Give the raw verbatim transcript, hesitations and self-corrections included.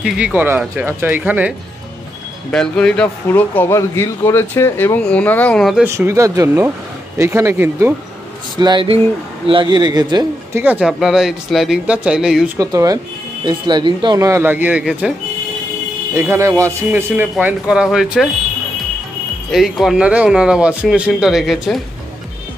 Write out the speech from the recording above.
কি কি করা আছে। আচ্ছা, এখানে ব্যালকনিটা পুরো কভার গ্রিল করেছে এবং ওনারা ওনাদের সুবিধার জন্য এখানে কিন্তু স্লাইডিং লাগিয়ে রেখেছে, ঠিক আছে। আপনারা এই স্লাইডিংটা চাইলে ইউজ করতে পারেন। এই স্লাইডিংটা ওনারা লাগিয়ে রেখেছে। এখানে ওয়াশিং মেশিনে পয়েন্ট করা হয়েছে। এই কর্নারে ওনারা ওয়াশিং মেশিনটা রেখেছে।